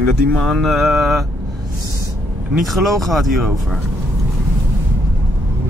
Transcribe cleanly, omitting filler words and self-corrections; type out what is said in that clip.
Dat die man niet gelogen had hierover.